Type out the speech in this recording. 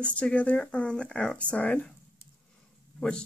This together on the outside, which